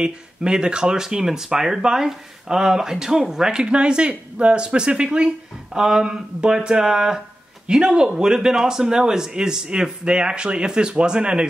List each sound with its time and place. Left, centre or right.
0.0 s speech: centre